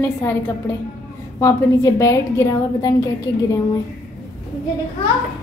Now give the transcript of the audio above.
सारे कपड़े वहाँ पे नीचे बेड गिरा हुआ, पता नहीं क्या क्या गिरे हुए हैं। मुझे दिखाओ।